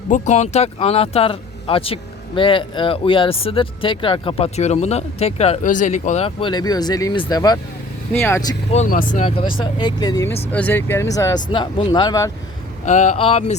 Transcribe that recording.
Bu kontak anahtar açık ve uyarısıdır. Tekrar kapatıyorum bunu. Tekrar özellik olarak böyle bir özelliğimiz de var. Niye açık olmasın arkadaşlar? Eklediğimiz özelliklerimiz arasında bunlar var. Abimiz.